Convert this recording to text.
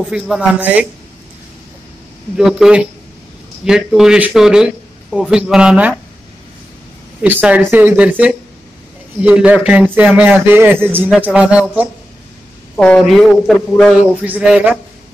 Office बनाना है एक, जो कि ये to storage office बनाना है। इस साइड से इधर से ये लेफ्ट हैंड से हमें यहाँ से ऐसे जीना चढ़ाना है ऊपर, और ये ऊपर पूरा ऑफिस रहेगा।